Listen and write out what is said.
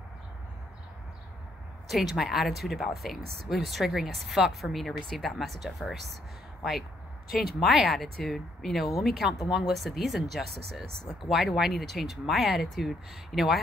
Change my attitude about things. It was triggering as fuck for me to receive that message at first. Like, change my attitude, you know, let me count the long list of these injustices. Like, why do I need to change my attitude? You know, I